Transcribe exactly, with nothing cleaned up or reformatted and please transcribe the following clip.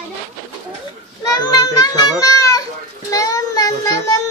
You want to take shower?